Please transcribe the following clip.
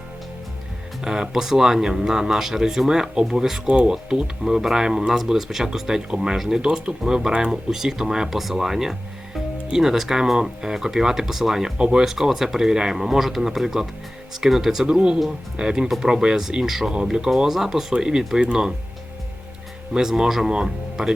Посиланням на наше резюме. Обов'язково тут ми вибираємо, у нас буде спочатку стоять обмежений доступ, ми вибираємо усіх, хто має посилання, і натискаємо "Копіювати посилання". Обов'язково це перевіряємо. Можете, наприклад, скинути це другу, він попробує з іншого облікового запису, і відповідно ми зможемо перевірити.